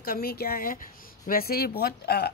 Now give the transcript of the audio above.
कमी क्या है, वैसे ये बहुत।